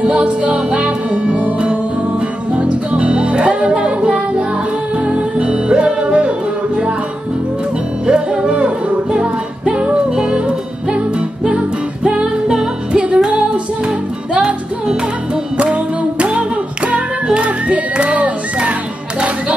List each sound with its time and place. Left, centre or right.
0.0 s music: right
8.1 s music: right
15.5 s music: right